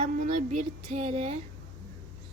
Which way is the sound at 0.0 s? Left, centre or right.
Right.